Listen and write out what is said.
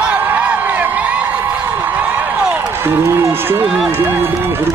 Strahan on the ball for the